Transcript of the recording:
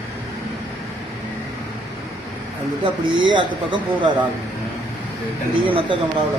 வந்துட்டு அப்படியே அந்த பக்கம் போகிறார் ஆள். பெரிய மற்ற கேமராவில்.